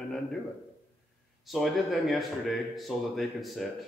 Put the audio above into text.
And undo it. So I did them yesterday so that they can sit.